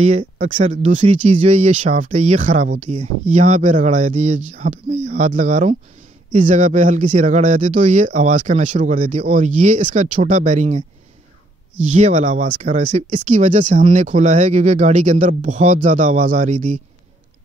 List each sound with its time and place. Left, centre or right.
0.0 s speech: right
11.9 s speech: right